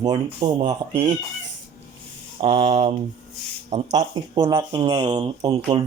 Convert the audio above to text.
Morning po, mga ka-PX. Ang topic po natin ngayon tungkol